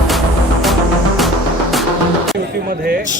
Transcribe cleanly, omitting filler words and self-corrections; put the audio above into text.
युतीमध्ये.